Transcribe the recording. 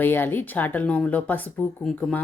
వేయాలి. చాటల నోములో పసుపు, కుంకుమ,